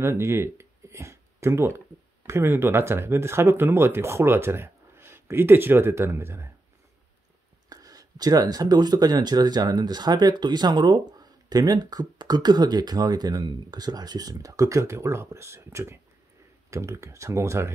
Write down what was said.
이게 경도, 표면 경도가 낮잖아요. 근데 400도 넘어갔더니 확 올라갔잖아요. 이때 질화가 됐다는 거잖아요. 질화, 350도까지는 질화되지 않았는데 400도 이상으로 되면 급격하게 경화게 되는 것을 알 수 있습니다. 급격하게 올라가 버렸어요. 이쪽에. 경도, 상공사를.